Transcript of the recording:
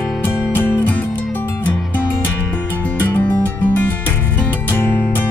(no speech)